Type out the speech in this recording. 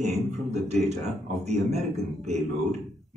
Came from the data of the American payload.